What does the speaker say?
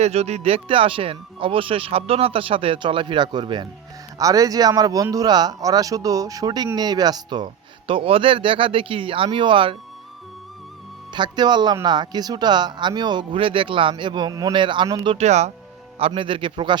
যদি দেখতে আসেন অবশ্যই সাবধানতার সাথে চলাফেরা করবেন। আর এই যে আমার বন্ধুরা, ওরা শুধু শুটিং নিয়েই ব্যস্ত, তো ওদের দেখা দেখি আমিও আর থাকতে পারলাম না, কিছুটা আমিও ঘুরে দেখলাম এবং মনের আনন্দটা আপনাদেরকে প্রকাশ।